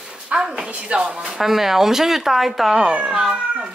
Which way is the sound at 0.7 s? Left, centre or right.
Right.